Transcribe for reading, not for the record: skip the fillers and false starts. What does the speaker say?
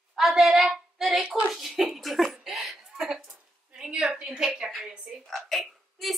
Ja, det är det. Det är kors. Nu hänger jag upp din täckjacka, Jessie. Ni.